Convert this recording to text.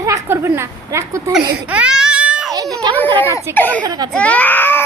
রাগ করবেন না, রাগ করতে হয় না। এই যে কেমন করে কাচ্ছে, কেমন করে কাচ্ছে দেখ।